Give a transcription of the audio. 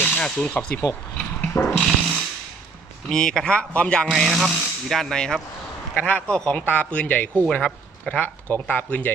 750ขอบ 16 มีกระทะพร้อมยางในนะครับ อยู่ด้านในครับ กระทะก็ของตาปืนใหญ่คู่นะครับ กระทะของตาปืนใหญ่